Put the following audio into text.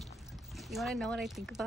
You want to know what I think about?